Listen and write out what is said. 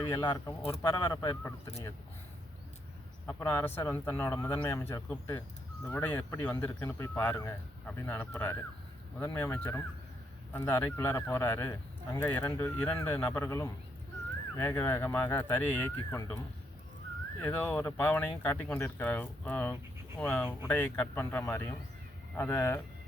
எல்லாருக்கும் ஒரு பரபரப்பை ஏற்படுத்தினது. அப்புறம் அரசர் வந்து தன்னோட முதன்மை அமைச்சரை கூப்பிட்டு, இந்த உடை எப்படி வந்திருக்குன்னு போய் பாருங்கள் அப்படின்னு அனுப்புகிறாரு. முதன்மை அமைச்சரும் அந்த அறைக்குள்ளார போகிறாரு. அங்கே இரண்டு நபர்களும் வேக வேகமாக தறியை இயக்கி கொண்டும் ஏதோ ஒரு பாவனையும் காட்டி கொண்டிருக்கிற, உடையை கட் பண்ணுற மாதிரியும் அதை.